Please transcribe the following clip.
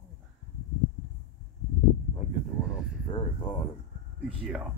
I'd get the one off the very bottom. Yeah.